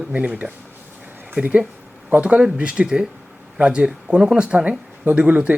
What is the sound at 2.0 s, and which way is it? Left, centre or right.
Speech, right.